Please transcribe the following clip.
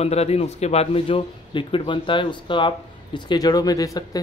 15 दिन, उसके बाद में जो लिक्विड बनता है उसका आप इसके जड़ों में दे सकते हैं।